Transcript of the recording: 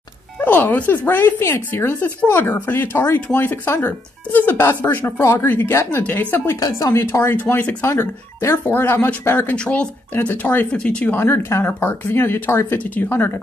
Hello, this is Ray Phoenix here. This is Frogger for the Atari 2600. This is the best version of Frogger you could get in the day simply because it's on the Atari 2600. Therefore, it had much better controls than its Atari 5200 counterpart, because, you know, the Atari 5200 had